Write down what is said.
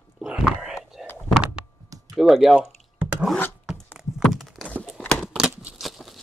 All right. Good luck, y'all.